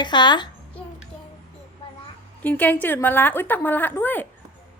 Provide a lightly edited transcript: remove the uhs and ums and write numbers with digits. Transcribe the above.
คะ กินแกงจืดมะระ กินแกงจืดมะระอุ้ยตักมะระด้วย